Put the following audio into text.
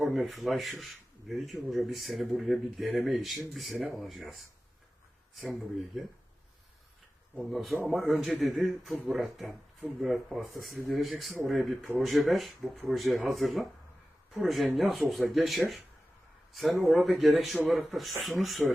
Cornel Fleischer dedi ki hoca biz seni buraya bir deneme için bir sene alacağız. Sen buraya gel. Ondan sonra ama önce dedi Fulbright'tan. Fulbright vasıtasıyla geleceksin. Oraya bir proje ver. Bu projeyi hazırla. Projen nasıl olsa geçer. Sen orada gerekçe olarak da şunu söyle.